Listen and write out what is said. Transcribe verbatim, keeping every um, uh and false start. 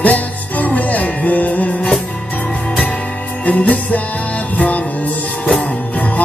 That's forever, and this I promise from the heart.